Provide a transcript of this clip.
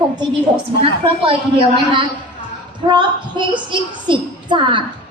6 GB 65 เครื่องเลยทีเดียวนะคะ พร้อมเคสลิขสิทธิ์จาก